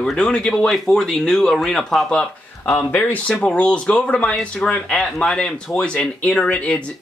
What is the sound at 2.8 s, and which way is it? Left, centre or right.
Speech, centre.